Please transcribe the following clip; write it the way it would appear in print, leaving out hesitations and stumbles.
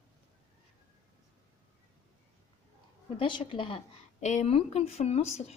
وده شكلها. ممكن في النص.